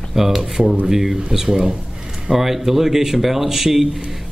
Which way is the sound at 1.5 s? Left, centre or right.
Centre.